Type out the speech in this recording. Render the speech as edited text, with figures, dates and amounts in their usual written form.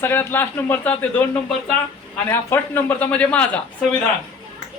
सगळ्यात लास्ट नंबरचा, ते दोन नंबरचा आणि हा फर्स्ट नंबरचा म्हणजे माझा संविधान.